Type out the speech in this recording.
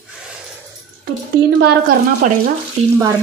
तो 3 बार करना पड़ेगा, 3 बार।